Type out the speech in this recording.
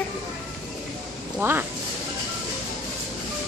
Why?